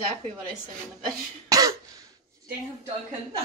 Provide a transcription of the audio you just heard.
Exactly what I said in the bedroom. Damn, Duncan.